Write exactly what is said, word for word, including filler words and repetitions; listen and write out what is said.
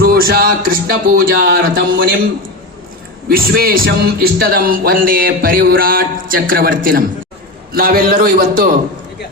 ಶುಶ್ರೂಷಾ ಕೃಷ್ಣ ಪೂಜಾ ರಥಂ ಮುನಿಂ ವಿಶ್ವೇಶಂ ಇಷ್ಟದಂ ವಂದೇ ಪರಿವ್ರಾಟ್ ಚಕ್ರವರ್ತಿನಂ. ನಾವೆಲ್ಲರೂ ಇವತ್ತು.